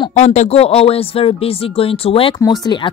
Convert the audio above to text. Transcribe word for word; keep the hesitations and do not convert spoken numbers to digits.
On the go, always very busy going to work, mostly at